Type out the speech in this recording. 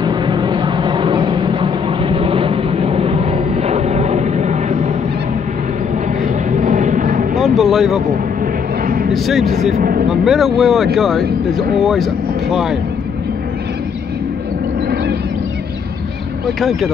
Unbelievable. It seems as if no matter where I go, there's always a plane. I can't get